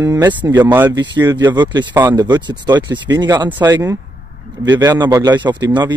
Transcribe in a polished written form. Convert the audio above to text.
Messen wir mal, wie viel wir wirklich fahren. Der wird jetzt deutlich weniger anzeigen. Wir werden aber gleich auf dem Navi